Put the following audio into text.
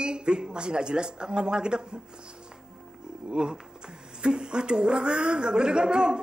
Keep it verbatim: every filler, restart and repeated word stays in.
Vi, masih nggak jelas, ngomong lagi dong. Uh. Vi, ah curang ah, nggak Udah dengar belum?